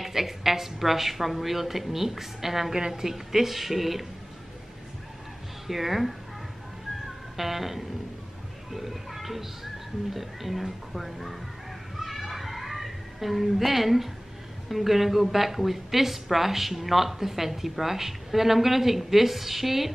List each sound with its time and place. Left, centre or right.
0.0 s a woman's voice: centre
5.7 s speech: centre
7.3 s speech: centre
12.0 s children playing: centre
13.7 s a woman's voice: centre